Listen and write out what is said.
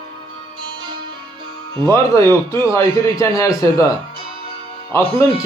Var da yoktu haykırırken her seda. Aklım ki.